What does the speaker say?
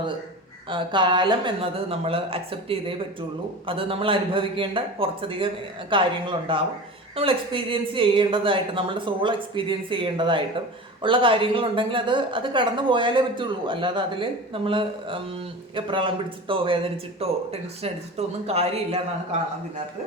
കാലം എന്നത് നമ്മൾ അക്സെപ്റ്റ് ചെയ്തേ പറ്റുള്ളൂ. അത് നമ്മൾ അനുഭവിക്കേണ്ട കുറച്ചധികം കാര്യങ്ങളുണ്ടാവും. നമ്മൾ എക്സ്പീരിയൻസ് ചെയ്യേണ്ടതായിട്ട്, നമ്മളുടെ സോൾ എക്സ്പീരിയൻസ് ചെയ്യേണ്ടതായിട്ടും ഉള്ള കാര്യങ്ങളുണ്ടെങ്കിൽ അത് കടന്നു പോയാലേ പറ്റുള്ളൂ. അല്ലാതെ അതിൽ നമ്മൾ എപ്രാളം പിടിച്ചിട്ടോ വേദനിച്ചിട്ടോ ടെൻഷൻ അടിച്ചിട്ടോ ഒന്നും കാര്യമില്ല എന്നാണ് കാണുന്നതിനകത്ത്.